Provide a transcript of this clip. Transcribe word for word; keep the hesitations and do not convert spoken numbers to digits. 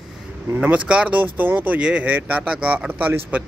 नमस्कार दोस्तों, तो ये है टाटा का अड़तालीस।